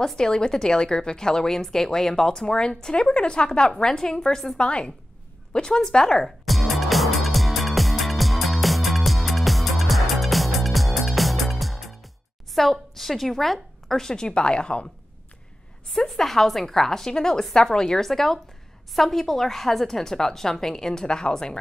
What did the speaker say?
Alice Daly with the Daly Group of Keller Williams Gateway in Baltimore, and today we're going to talk about renting versus buying. Which one's better? So, should you rent or should you buy a home? Since the housing crash, even though it was several years ago, some people are hesitant about jumping into the housing